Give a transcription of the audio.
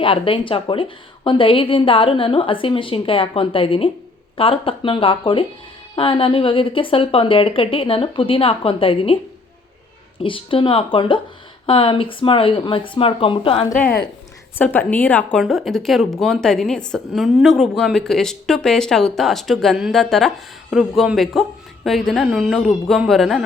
ಅರ್ಧ ಇಂಚ್ ಹಾಕ್ಕೊಳ್ಳಿ. ಒಂದು 5ರಿಂದ 6 ನಾನು ಹಸಿಮೆಣ್ಸಿನ್ಕಾಯಿ ಹಾಕ್ಕೊತಾ ಇದ್ದೀನಿ. ಖಾರಕ್ಕೆ ತಕ್ಕನಂಗೆ ಹಾಕ್ಕೊಳ್ಳಿ. ನಾನು ಇವಾಗ ಇದಕ್ಕೆ ಸ್ವಲ್ಪ ಒಂದು 2 ಕಡ್ಡಿ ನಾನು ಪುದೀನ ಹಾಕ್ಕೊತಾ ಇದ್ದೀನಿ. ಇಷ್ಟನ್ನು ಹಾಕ್ಕೊಂಡು ಮಿಕ್ಸ್ ಮಾಡ್ಕೊಂಬಿಟ್ಟು, ಅಂದರೆ ಸ್ವಲ್ಪ ನೀರು ಹಾಕ್ಕೊಂಡು ಇದಕ್ಕೆ ರುಬ್ಕೊತಾ ಇದ್ದೀನಿ. ನುಣ್ಣಗೆ ರುಬ್ಕೊಬೇಕು. ಎಷ್ಟು ಪೇಸ್ಟ್ ಆಗುತ್ತೋ ಅಷ್ಟು ಗಂಧ ಥರ ರುಬ್ಕೊಬೇಕು. ಇವಾಗ ಇದನ್ನು ನುಣ್ಣಗೆ ರುಬ್ಕೊಂಬರೋಣ.